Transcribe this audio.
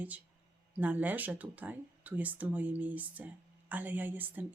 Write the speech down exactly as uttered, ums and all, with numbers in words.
Należę tutaj, tu jest moje miejsce, ale ja jestem.